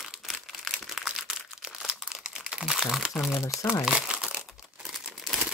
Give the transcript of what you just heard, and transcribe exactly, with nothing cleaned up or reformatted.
Okay, it's on the other side.